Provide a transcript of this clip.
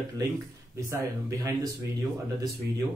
Link behind this video, under this video.